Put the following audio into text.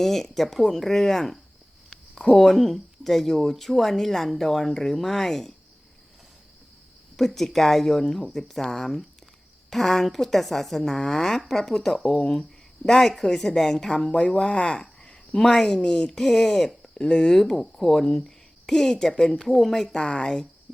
จะพูดเรื่อง คนจะอยู่ชั่วนิรันดรหรือไม่ พฤศจิกายน 63 ทางพุทธศาสนาพระพุทธองค์ได้เคยแสดงธรรมไว้ว่า ไม่มีเทพหรือบุคคลที่จะเป็นผู้ไม่ตาย